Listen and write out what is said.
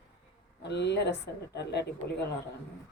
നല്ല രസമുണ്ട് കേട്ടോ. നല്ല അടിപൊളി കളറാണ്.